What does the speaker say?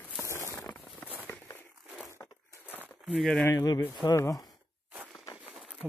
Let me go down here a little bit further.